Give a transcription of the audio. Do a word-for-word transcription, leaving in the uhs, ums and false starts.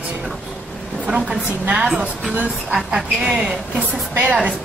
Fueron calcinados. Entonces, ¿a, a qué, qué se espera después?